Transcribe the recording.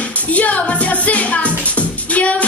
Iya, masih asean. Iya.